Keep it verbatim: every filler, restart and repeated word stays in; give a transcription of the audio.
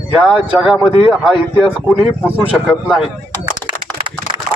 या जगामध्ये हा इतिहास कुणी पुसू शकत नाही.